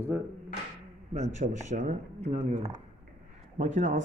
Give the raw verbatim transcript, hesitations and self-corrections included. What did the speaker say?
Ben çalışacağına inanıyorum. Makine.